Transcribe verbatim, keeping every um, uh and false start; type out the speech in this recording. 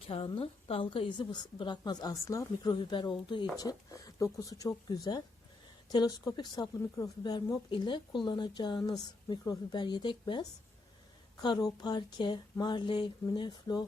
İmkanı dalga izi bırakmaz asla. Mikrofiber olduğu için dokusu çok güzel. Teleskopik saplı mikrofiber mop ile kullanacağınız mikrofiber yedek bez, karo, parke, marley, mineflo.